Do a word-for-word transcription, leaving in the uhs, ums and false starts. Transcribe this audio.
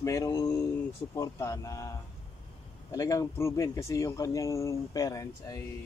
Merong suporta na talagang proven kasi yung kanyang parents ay.